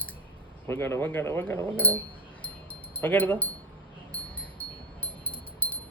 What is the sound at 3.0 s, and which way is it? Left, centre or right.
Speech, centre.